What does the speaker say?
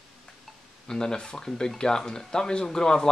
And then a fucking big gap, and that means I'm going to have